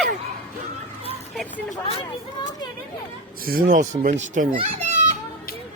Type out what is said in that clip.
Hepsini bana. Bizim olmuyor değil mi? Sizin olsun, ben istemiyorum.